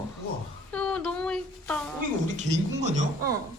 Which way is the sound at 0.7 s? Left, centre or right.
Centre.